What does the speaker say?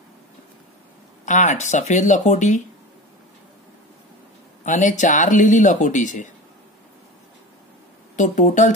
8 સફેદ લખોટી અને 4 લીલી લખોટી છે. તો ટોટલ